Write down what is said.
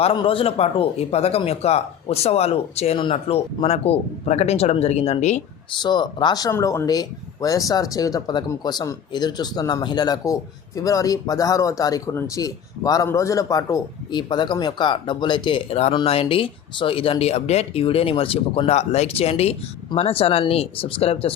వారం రోజుల పాటు ఈ పథకం యొక్క ఉత్సవాలు చేయనున్నట్లు మనకు ప్రకటించడం జరిగిందండి. సో రాష్ట్రంలో ఉండే వైఎస్ఆర్ చేయూత పథకం కోసం ఎదురుచూస్తున్న మహిళలకు ఫిబ్రవరి 16వ తారీఖు నుంచి వారం రోజుల పాటు ఈ పథకం యొక్క డబ్బులైతే రానున్నాయండి. సో ఇదండి అప్డేట్. ఈ వీడియోని మర్చిపోకుండా లైక్ చేయండి, మన ఛానల్ని సబ్స్క్రైబ్ చేసుకో.